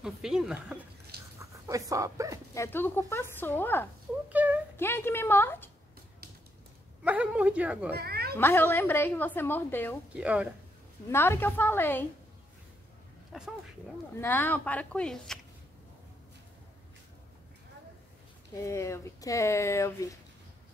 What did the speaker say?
Não fiz nada. Foi só a pé. É tudo culpa sua. O quê? Quem é que me morde? Mas eu mordi agora. Mas eu lembrei que você mordeu. Que hora? Na hora que eu falei. É só um cheiro, não. Não, para com isso. Kelvin, Kelvin.